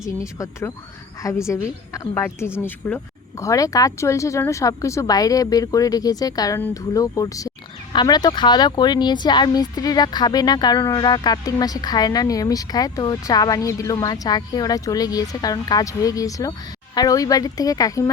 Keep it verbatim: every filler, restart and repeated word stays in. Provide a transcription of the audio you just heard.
জিনিসপত্র হাবিজাবি বাড়তি জিনিসগুলো। ঘরে কাজ চলছে জন্য সব কিছু বাইরে বের করে রেখেছে, কারণ ধুলো পড়ছে। আমরা তো খাওয়া দাওয়া করে নিয়েছি, আর মিস্ত্রিরা খাবে না, কারণ ওরা কার্তিক মাসে খায় না, নিরামিষ খায়। তো চা বানিয়ে দিল মা, চা খেয়ে ওরা চলে গিয়েছে, কারণ কাজ হয়ে গিয়েছিলো। আর ওই বাড়ির থেকে কাকিমা।